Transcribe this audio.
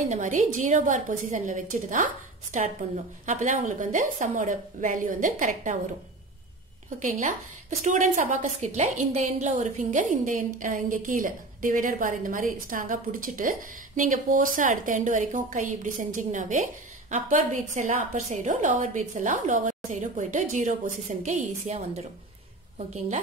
இந்த மாதிரி ஜீரோ பார் பொசிஷன்ல வச்சுட்டு தான் ஸ்டார்ட் பண்ணணும். அப்பதான் உங்களுக்கு வந்து சம்மோட வேல்யூ வந்து கரெக்டா வரும். ஓகேங்களா? இப்போ ஸ்டூடெண்ட்ஸ் அபாக்கஸ் கிட்ல இந்த எண்ட்ல ஒரு ஃபிங்கர், இந்த இங்க கீழே டிவைடர் பார் இந்த மாதிரி ஸ்ட்ராங்கா பிடிச்சிட்டு நீங்க போர்ஸா அடுத்த எண்டு வரைக்கும் கை இப்படி செஞ்சீங்கன்னாவே அப்பர் பீட்ஸ் எல்லாம் அப்பர் சைடும் லோவர் பீட்ஸ் எல்லாம் லோவர் சைடும் போயிட்டு ஜீரோ பொசிஷனுக்கு ஈஸியா வந்துடும். ஓகேங்களா?